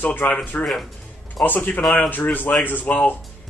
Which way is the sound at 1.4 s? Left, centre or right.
Left.